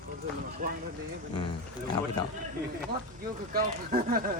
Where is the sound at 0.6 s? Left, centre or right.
Right.